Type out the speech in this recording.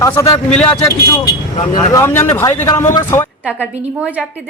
তার সাথে মিলে আছে কিছু রমজানের ভাই থেকে আরম্ভ করে সবাই। টাকার বিনিময়ে যাত্রীদের।